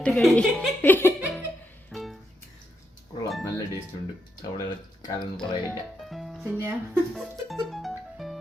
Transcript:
കൊള്ളാം, നല്ല ടേസ്റ്റ് ഉണ്ട്. അവിടെ കാലൊന്നും പറയില്ല. പിന്നെ.